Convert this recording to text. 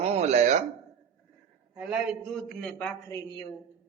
હું લાવ્યા? હલાવી દૂધ ને ભાખરી ને એવું.